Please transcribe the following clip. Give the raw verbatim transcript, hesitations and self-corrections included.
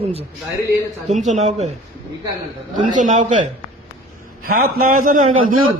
तुमचं? तुमचं नाव काय? तुमचं नाव काय? हात लावायचा नाही अंगाला, दूर.